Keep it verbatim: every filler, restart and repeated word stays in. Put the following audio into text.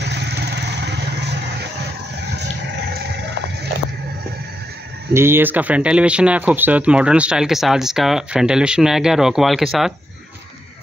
जी ये इसका front elevation है, खूबसूरत मॉडर्न स्टाइल के साथ इसका फ्रंट एलिवेशन बनाया गया रॉक वाल के साथ।